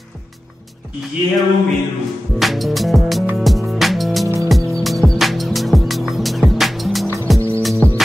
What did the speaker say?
ये है वो मेन रूम।